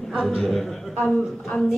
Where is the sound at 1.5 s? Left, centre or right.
Left.